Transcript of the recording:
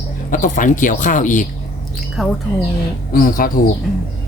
แล้วก็ฝันเกี่ยวข้าวอีก เขาถูก เออเขาถูก อืม